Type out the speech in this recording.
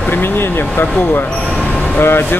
Применением такого